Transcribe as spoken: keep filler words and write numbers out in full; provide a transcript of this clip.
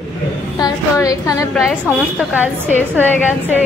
তারপর এখানে প্রায় সমস্ত কাজ শেষ হয়ে গেছে।